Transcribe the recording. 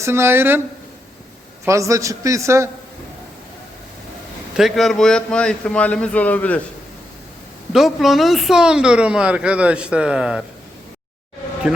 Ayırın. Fazla çıktıysa tekrar boyatma ihtimalimiz olabilir. Doblo'nun son durumu arkadaşlar.